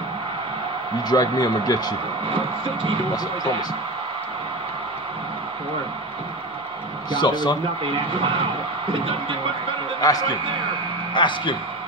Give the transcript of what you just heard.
You drag me, I'ma get you. That's a promise. What's up, son? Ask him. Ask him.